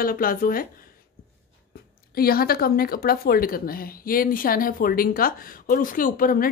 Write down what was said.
वाला प्लाजो है, यहाँ तक हमने कपड़ा फोल्ड करना है। ये निशान है फोल्डिंग का और उसके ऊपर हमने